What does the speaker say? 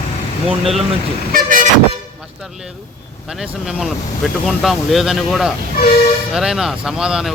3 నెలల నుంచి మస్టర్ లేదు, కనీసం మిమ్మల్ని పెట్టుకుంటాం లేదని కూడా సరైన సమాధానం.